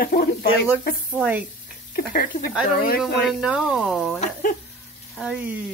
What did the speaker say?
It looks like, compared to the garlic, I don't even want to know.